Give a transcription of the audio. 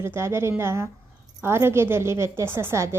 ಅದರಿಂದ ಆರೋಗ್ಯದಲ್ಲಿ ವ್ಯತ್ಯಾಸ ಸಾಧ್ಯ.